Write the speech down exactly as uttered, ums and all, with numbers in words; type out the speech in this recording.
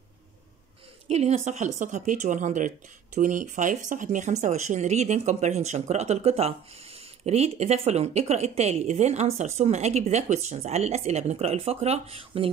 يجي هنا الصفحة اللي قصادها page one hundred twenty-five، صفحة مية وخمسة وعشرين، reading comprehension، قراءة القطعة. Read the following، اقرأ التالي، then answer، ثم أجب، the questions، على الأسئلة. بنقرأ الفقرة من.